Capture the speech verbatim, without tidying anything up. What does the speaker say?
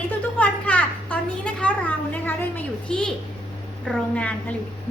ทุกทุกๆคนค่ะ ตอนนี้นะคะเรานะคะได้มาอยู่ที่ โรงงานผลิต